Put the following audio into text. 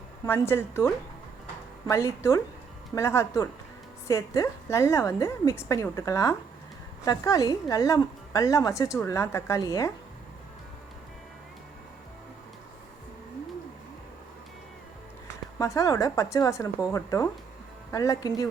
மஞ்சள் தூள், மல்லித்தூள், மிளகாத்தூள் சேர்த்து நல்லா வந்து மிக்ஸ் பண்ணி விட்டுக்கலாம். தக்காளி நல்லா நல்லா மசிச்சு விடலாம். தக்காளியை மசாலாவோட பச்சை வாசனை போகட்டும். நல்லா கிண்டி.